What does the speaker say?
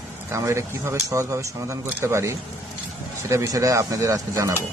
তা আমরা এটা কীভাবে সহজভাবে সমাধান করতে পারি সেটা বিষয়টা আপনাদের আজকে জানাবো।